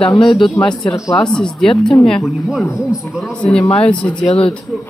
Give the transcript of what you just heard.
Давно идут мастер-классы с детками, занимаются, делают.